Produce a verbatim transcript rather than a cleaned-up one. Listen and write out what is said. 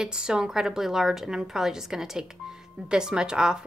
It's so incredibly large, and I'm probably just gonna take this much off.